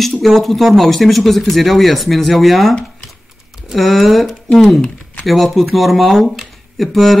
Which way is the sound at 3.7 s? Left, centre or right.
Centre.